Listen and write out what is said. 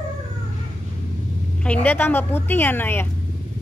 Rinda tambah putih ya nak ya.